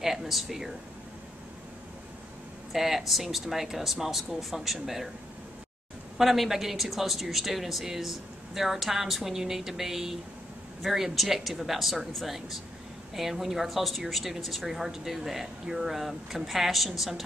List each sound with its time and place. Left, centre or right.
0.0 s a sound: centre
2.7 s a woman's voice: centre
6.1 s a woman's voice: centre